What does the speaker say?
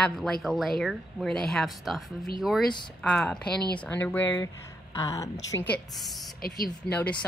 Have like a layer where they have stuff of yours, panties, underwear, trinkets. If you've noticed.